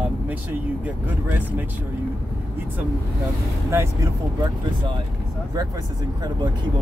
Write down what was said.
Make sure you get good rest. Make sure you eat some nice, beautiful breakfast. Breakfast is incredible at Kibo.